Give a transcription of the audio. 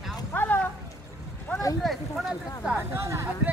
Halo. Mana address? Mana address?